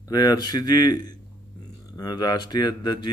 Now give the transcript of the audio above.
अरे अर्शी जी, राष्ट्रीय अध्यक्ष जी।